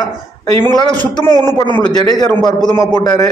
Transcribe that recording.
இவங்களால சுத்தமாக ஒன்றும் பண்ண முடியல. ஜடேஜா ரொம்ப அற்புதமாக போட்டார்.